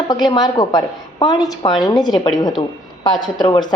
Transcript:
પગલે માર્ગો પર પાણી જ પાણી નજરે પડ્યું હતું. પાછોતરો વરસાદ.